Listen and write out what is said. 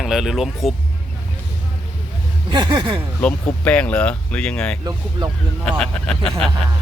งเหรอหรือล้มคุบ ล้มคุบแป้งเหรอหรือยังไง ลมคุบลงพื้นพ่อ